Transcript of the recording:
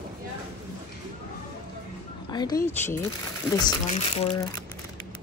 Are they cheap? This one for